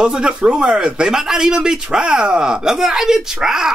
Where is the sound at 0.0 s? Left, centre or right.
Right.